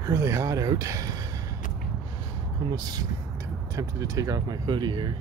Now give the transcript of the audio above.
Really hot out. Almost tempted to take off my hoodie here.